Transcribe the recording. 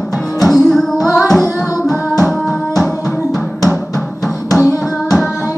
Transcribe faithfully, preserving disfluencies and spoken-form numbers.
You are now mine. In a life.